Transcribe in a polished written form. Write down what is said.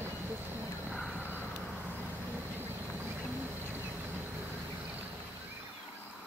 This one.